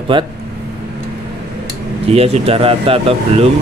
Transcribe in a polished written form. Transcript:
Sahabat, dia sudah rata atau belum?